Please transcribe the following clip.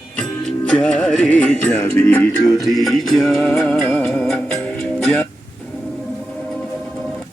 যারে যাবি যদি যা। যা।